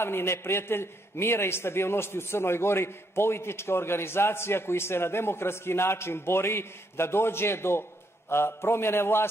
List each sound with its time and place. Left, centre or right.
0.0 s a man's voice: left